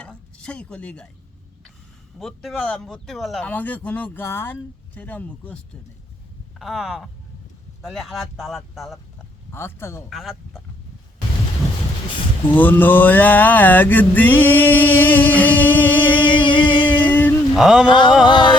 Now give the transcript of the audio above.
সেই কলি গাই। বুঝতে পারলাম, বুঝতে পারলাম। আমাকে কোনো গান সেটা মুখস্থ নেই। তাহলে আলাত্তা আলাত্তা আলাত্তা। আস্তা গাও। আলাত্তা। কোনো একদিন আমার।